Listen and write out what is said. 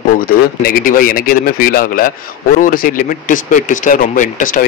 போகுது. நெகட்டிவாக எனக்கு எதுவுமே ஃபீல் ஆகலை. ஒரு ஒரு சைட்லையுமே ட்விஸ்ட் பை ட்விஸ்ட்டாக ரொம்ப இன்ட்ரெஸ்டாகவே.